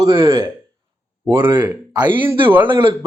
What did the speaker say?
ஒரு 5 வருடங்களுக்கு.